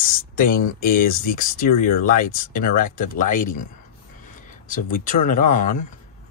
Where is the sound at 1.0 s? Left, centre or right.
Left.